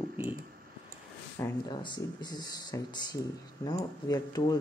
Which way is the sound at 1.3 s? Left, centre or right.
Centre.